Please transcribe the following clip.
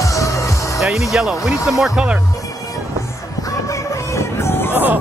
Yeah, you need yellow. We need some more color. Oh.